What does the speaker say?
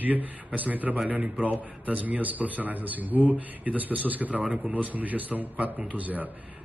Mas também trabalhando em prol das minhas profissionais na Singu e das pessoas que trabalham conosco no Gestão 4.0.